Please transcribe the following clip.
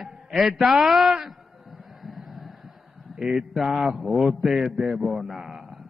এটা হতে দেব না।